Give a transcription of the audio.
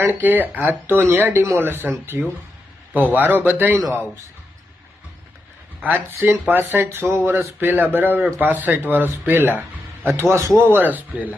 કારણ કે આજ તો ન્યા ડિમોલેશન થયું, તો વારો બધાયનો આવશે. આજથી 65-100 વર્ષ પહેલા, બરાબર, 65 વર્ષ પહેલા અથવા 100 વર્ષ પહેલા.